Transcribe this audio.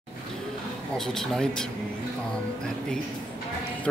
Also tonight at 8:30.